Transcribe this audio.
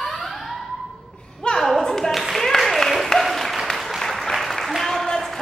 Wow, wasn't that scary? Now let's